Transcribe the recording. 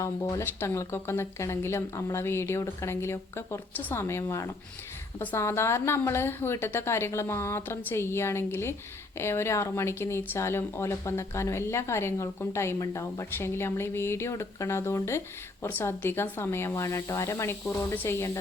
പോലെ ഇഷ്ടങ്ങൾക്കൊക്കെ നിൽക്കണമെങ്കിലും നമ്മളെ വീഡിയോ എടുക്കണമെങ്കിലും ഒക്കെ കുറച്ച് സമയം വേണം. അപ്പോൾ സാധാരണ നമ്മൾ വീട്ടിലത്തെ കാര്യങ്ങൾ മാത്രം ചെയ്യുകയാണെങ്കിൽ ഒരു 6 മണിക്ക് നീച്ചാലും ഓലൊപ്പം നിൽക്കാനും എല്ലാ കാര്യങ്ങൾക്കും ടൈം ഉണ്ടാവും. പക്ഷേങ്കിൽ നമ്മൾ ഈ വീഡിയോ എടുക്കണതുകൊണ്ട് കുറച്ചധികം സമയം വേണം കേട്ടോ. അരമണിക്കൂർ കൊണ്ട് ചെയ്യേണ്ട.